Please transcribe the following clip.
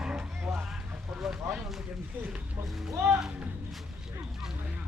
ว่าคนรวยของมันจะมี